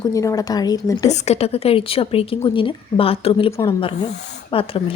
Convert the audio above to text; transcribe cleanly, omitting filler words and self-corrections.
കുഞ്ഞിനവിടെ താഴെ ഇരുന്നിട്ട് ബിസ്ക്കറ്റൊക്കെ കഴിച്ചു. അപ്പോഴേക്കും കുഞ്ഞിന് ബാത്റൂമിൽ പോകണം പറഞ്ഞു. ബാത്റൂമിൽ.